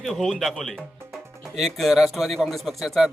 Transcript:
होऊन दाखवले. एक राष्ट्रवादी काँग्रेस पक्षाचा.